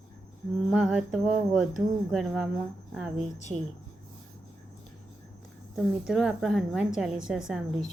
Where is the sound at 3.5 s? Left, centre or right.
Right.